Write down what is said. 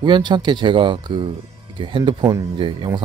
우연찮게 제가 이게 핸드폰 이제 영상.